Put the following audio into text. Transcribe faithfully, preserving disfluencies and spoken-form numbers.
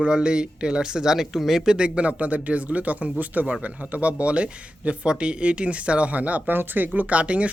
Regularly টেলার্সে যান, একটু মেপে দেখবেন আপনাদের ড্রেসগুলো, তখন বুঝতে পারবেন। হয়তো বা বলে যে ফর্টি এইট ইঞ্চি ছাড়া হয় না। আপনার হচ্ছে এগুলো কাটিংয়ের।